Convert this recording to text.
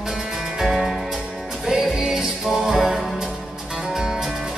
Baby's born.